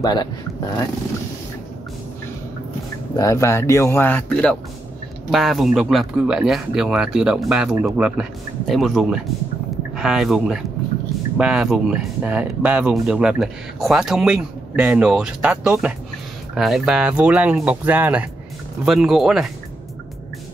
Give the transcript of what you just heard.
Bạn ạ. Đấy. Đấy, và điều hòa tự động ba vùng độc lập quý bạn nhé. Điều hòa tự động ba vùng độc lập này. Đấy, một vùng này, hai vùng này, ba vùng này. Đấy, ba vùng độc lập này. Khóa thông minh, đề nổ start stop này. Đấy, và vô lăng bọc da này, vân gỗ này.